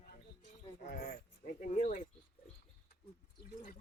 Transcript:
नहीं तो नहीं होय।